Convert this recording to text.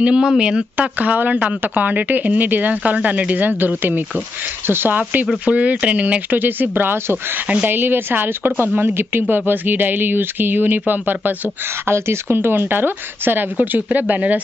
Minimum ఎంత కావాలంటే అంత క్వాంటిటీ, ఎన్ని డిజైన్స్ కావాలంటే అన్ని డిజైన్స్ దొరుకుతాయి మీకు. సో సాఫ్ట్ ఇప్పుడు full trending. Next వచ్చేసి brasso and daily wear saris కూడా కొంతమంది గిఫ్టింగ్ పర్పస్కి, డైలీ యూస్కి, యూనిఫామ్ పర్పస్ అలా తీసుకుంటూ ఉంటారు. సార్ అవి కూడా చూపిరా. బెనారస్.